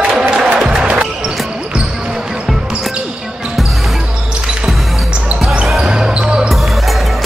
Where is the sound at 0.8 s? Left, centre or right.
Centre.